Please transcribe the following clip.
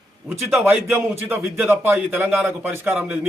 ఉచిత వైద్యము, ఉచిత విద్య తప్ప ఈ తెలంగాణకు పరిష్కారం లేదు.